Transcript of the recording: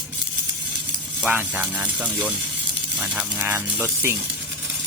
ว่างจากงานเครื่องยนต์มาทำงานรถซิ่ง